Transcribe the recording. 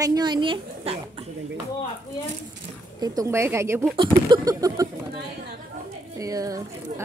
Ini tak hitung bae aja, Bu. Iya.